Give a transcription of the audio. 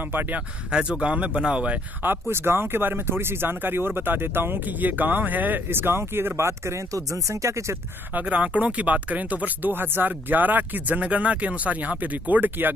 पाटिया है जो गांव में बना हुआ है। आपको इस गांव के बारे में थोड़ी सी जानकारी और बता देता हूं कि ये गांव है, इस गांव की अगर बात करें तो जनसंख्या के क्षेत्र अगर आंकड़ों की बात करें तो वर्ष 2011 की जनगणना के अनुसार यहाँ पे रिकॉर्ड किया।